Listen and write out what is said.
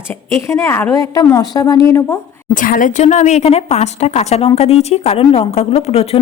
আচ্ছা, এখানে আরও একটা মশলা বানিয়ে নেবো। ঝালের জন্য আমি এখানে 5টা কাঁচা লঙ্কা দিয়েছি, কারণ লঙ্কাগুলো প্রচণ্ড।